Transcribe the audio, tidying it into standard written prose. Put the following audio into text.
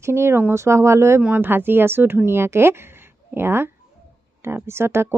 খিনি ৰঙচুৱা হোৱালৈ মই ভাজি আছোঁ ধুনীয়াকৈ এয়া। তাৰপিছত আকৌ।